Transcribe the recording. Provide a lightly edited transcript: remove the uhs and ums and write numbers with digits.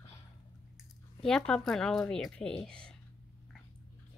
You have popcorn all over your face.